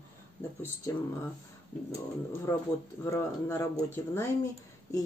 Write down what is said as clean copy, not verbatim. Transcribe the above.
Допустим, на работе в найме, и